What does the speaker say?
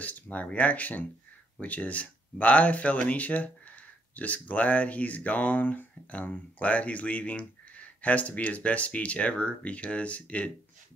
My reaction, which is bye, Felinisha. Just glad he's gone. Glad he's leaving. Has to be his best speech ever because it.